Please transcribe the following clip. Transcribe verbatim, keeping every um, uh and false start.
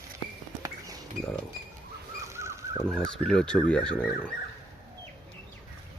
দাঁড়াও, কারণ হসপিটালের ছবি আসে না কেন।